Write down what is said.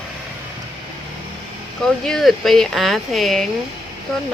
เขายืดไปหาแสงต้น